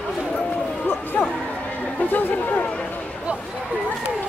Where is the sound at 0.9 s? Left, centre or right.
Left.